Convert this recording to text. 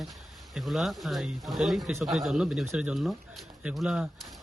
এগুলা এই টোটালি কৃষকদের জন্য, বেনিফিশিয়ারির জন্য এগুলা।